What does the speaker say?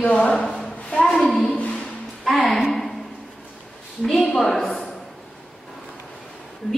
Your family and neighbors.